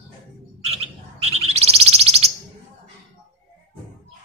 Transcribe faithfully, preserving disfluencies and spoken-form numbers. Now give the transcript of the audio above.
(no speech)